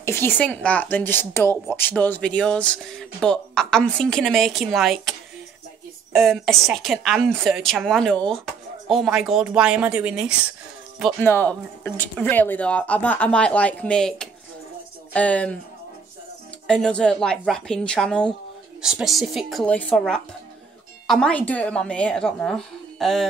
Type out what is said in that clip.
If you think that, then just don't watch those videos. But I'm thinking of making like a second and third channel. I know. Oh my god, why am I doing this? But no, really though, I might like make another like rapping channel specifically for rap. I might do it with my mate, I don't know.